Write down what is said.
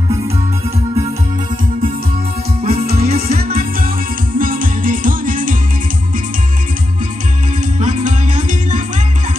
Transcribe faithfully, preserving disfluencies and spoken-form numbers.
Cuando ella se marchó, no me dijo ni adiós. Cuando yo di la vuelta.